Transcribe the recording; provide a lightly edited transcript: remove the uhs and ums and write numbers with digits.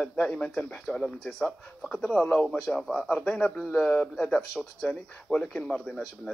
دائما تنبحثوا على الانتصار، فقدر الله ما شاء. ارضينا بالأداء في الشوط الثاني، ولكن ما رضيناش.